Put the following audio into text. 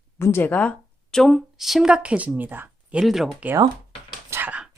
문제가 좀 심각해집니다. 예를 들어 볼게요. 자,